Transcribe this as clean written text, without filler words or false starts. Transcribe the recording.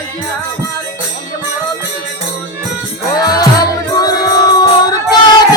আমার কি হবে গতি? দয়াল গুরুর।